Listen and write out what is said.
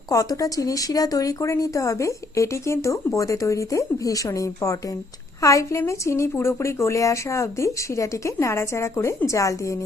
কতটা চিনির শিরা তৈরি করে নিতে হবে এটি কিন্তু বোঁদে তৈরিতে ভীষণ ইম্পর্টেন্ট। হাই ফ্লেমে চিনি পুরোপুরি গলে আসা অবধি শিরাটিকে নাড়াচাড়া করে জাল দিয়ে নিতে।